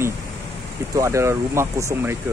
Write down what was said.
Itu adalah rumah kosong mereka.